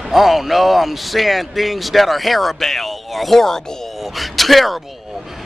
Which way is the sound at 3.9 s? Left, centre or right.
Centre.